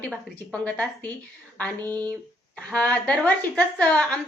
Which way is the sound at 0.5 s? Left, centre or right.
Centre.